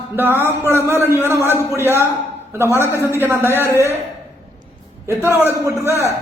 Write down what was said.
இந்த ஆம்பளை மேல நீ வேணா வழக்கு போடியா, அந்த வழக்கை சந்திக்க நான் தயாரு. எத்தனை வழக்கு போட்டுருவ?